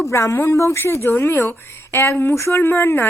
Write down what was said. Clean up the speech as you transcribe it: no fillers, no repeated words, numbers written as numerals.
ব্রাহ্মণ বংশে জন্মেও এক মুসলমান।